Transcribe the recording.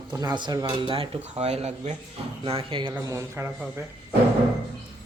তো নাসর বান্দা, একটু খাওয়াই লাগবে, না খেয়ে গেলে মন খারাপ হবে।